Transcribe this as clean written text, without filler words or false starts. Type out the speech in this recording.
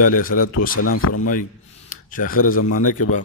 علیه الصلاة والسلام فرمایي چې اخره زمانه کې به.